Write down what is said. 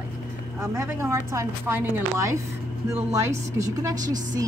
I'm having a hard time finding a little lice, because you can actually see.